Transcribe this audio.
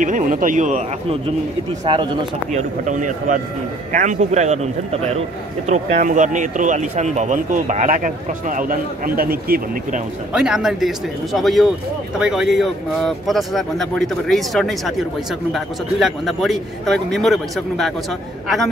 भने हुन त यो आफ्नो जुन यति साह्रो जनशक्तिहरू खटाउने अथवा कामको कुरा गर्नुहुन्छ नि तपाईँहरू, यत्रो काम गर्ने, यत्रो आलिसान भवनको भाडाका प्रश्न आउँदा आम्दानी के भन्ने कुरा आउँछ। होइन, आम्दानी त यस्तो हेर्नुहोस्, अब यो तपाईँको अहिले यो 50,000भन्दा बढी तपाईँ रेजिस्टर्ड नै साथीहरू भइसक्नु भएको छ, 2 लाखभन्दा बढी तपाईँको मेम्बर भइसक्नु भएको छ। आगामी।